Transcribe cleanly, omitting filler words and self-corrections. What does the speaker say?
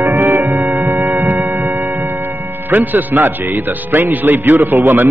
Princess Nadji, the strangely beautiful woman